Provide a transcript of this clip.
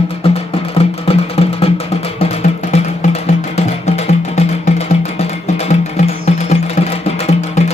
(no speech)